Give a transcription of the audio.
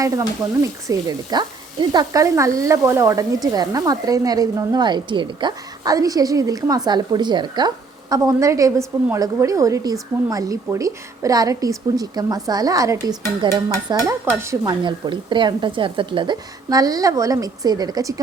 ആയിട്ട് നമുക്കൊന്ന് മിക്സ് ചെയ്തെടുക്കാം. ഇനി തക്കാളി നല്ല പോലെ ഉടഞ്ഞിട്ട് വരണം. അത്രയും നേരം ഇതിനൊന്ന് വഴറ്റിയെടുക്കുക. അതിനുശേഷം ഇതിലേക്ക് മസാലപ്പൊടി ചേർക്കുക. അപ്പോൾ 1.5 ടേബിൾ സ്പൂൺ മുളക് പൊടി, 1 ടീസ്പൂൺ മല്ലിപ്പൊടി, ഒരു അര ടീസ്പൂൺ ചിക്കൻ മസാല, അര ടീസ്പൂൺ ഗരം മസാല, കുറച്ച് മഞ്ഞൾപ്പൊടി, ഇത്രയാണ് കേട്ടോ ചേർത്തിട്ടുള്ളത്. നല്ലപോലെ മിക്സ് ചെയ്തെടുക്കുക. ചിക്കൻ